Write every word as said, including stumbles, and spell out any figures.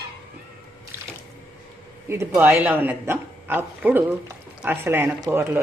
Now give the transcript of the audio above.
ఇది బాయిల్ అవనిద్దాం. అప్పుడు అసలైన కూరలో.